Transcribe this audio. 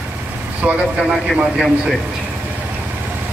स्वागत गाना के माध्यम से।